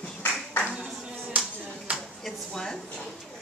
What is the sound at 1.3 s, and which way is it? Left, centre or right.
Clapping, right.